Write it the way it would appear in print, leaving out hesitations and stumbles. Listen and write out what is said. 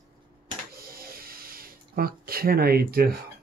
What can I do?